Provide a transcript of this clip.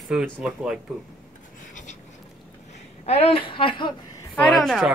Foods look like poop? I don't know.